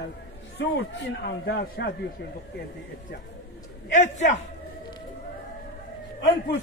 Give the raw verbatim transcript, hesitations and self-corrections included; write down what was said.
سورت إن عم دال شاد يشير دقين دي اتسح اتسح. أنفس.